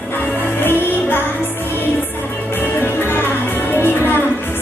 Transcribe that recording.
Riba, stica, ribina, ribina.